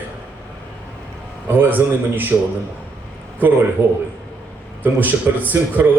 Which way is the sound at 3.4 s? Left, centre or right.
Right.